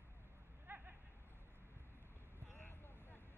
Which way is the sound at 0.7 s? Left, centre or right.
Right.